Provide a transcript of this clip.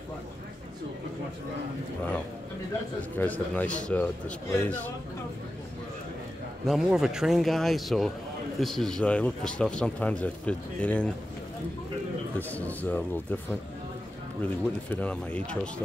Wow. These guys have nice displays. Now, I'm more of a train guy, so this is, I look for stuff sometimes that fit it in. This is a little different. Really wouldn't fit in on my HO stuff.